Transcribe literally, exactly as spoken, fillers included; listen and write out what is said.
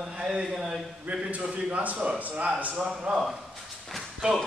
And Haley are gonna rip into a few grunts for us. All right, let's rock and roll. Cool.